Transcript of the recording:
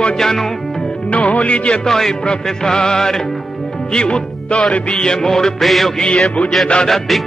জানো, নহলি যে তয় প্ৰফেচাৰ। কি উত্তৰ দিয়ে মোৰ প্ৰেয়সীয়ে বুজে দাদা।